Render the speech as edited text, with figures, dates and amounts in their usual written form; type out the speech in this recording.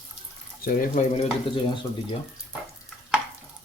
ചെറിയ ഫ്ലെയിമിൽ വെച്ചിട്ട് ചെയ്യാൻ ശ്രദ്ധിക്കുക.